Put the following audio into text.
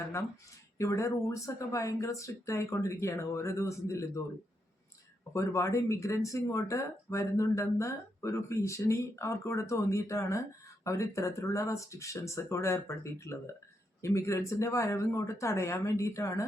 കാരണം ഇവിടെ റൂൾസൊക്കെ ഭയങ്കര സ്ട്രിക്റ്റ് ആയിക്കൊണ്ടിരിക്കുകയാണ് ഓരോ ദിവസം ചെല്ലുന്തോറും. അപ്പോൾ ഒരുപാട് ഇമിഗ്രൻസ് ഇങ്ങോട്ട് വരുന്നുണ്ടെന്ന് ഒരു ഭീഷണി അവർക്കിവിടെ തോന്നിയിട്ടാണ് അവർ ഇത്തരത്തിലുള്ള റെസ്ട്രിക്ഷൻസ് ഒക്കെ ഇവിടെ ഏർപ്പെടുത്തിയിട്ടുള്ളത്. ഇമിഗ്രൻസിന്റെ വരവ് ഇങ്ങോട്ട് തടയാൻ വേണ്ടിയിട്ടാണ്.